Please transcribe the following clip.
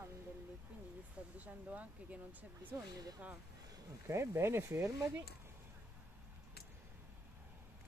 Lì, quindi gli sto dicendo anche che non c'è bisogno di fare. Ok, bene, fermati.